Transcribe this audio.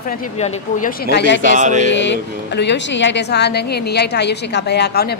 Friend ဖြစ်ပြီးတော့လေကိုရုပ်ရှင်ကရိုက်တယ်ဆိုရင်အဲ့လိုရုပ်ရှင်ရိုက်တယ်ဆိုတာနငယ်နေရိုက်တာရုပ်ရှင်ကဘယ်ဟာကောင်းတယ်။